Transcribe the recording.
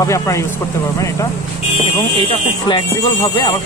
আপনারা ইউজ করতে পারবেন এটা। এবং এটা খুব ফ্লেক্সিবল ভাবে আবার।